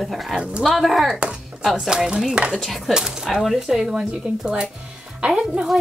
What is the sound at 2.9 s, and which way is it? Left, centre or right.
Speech, centre.